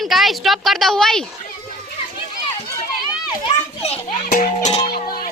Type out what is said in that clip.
કાંઈ સ્ટોપ કર દઉં હોય.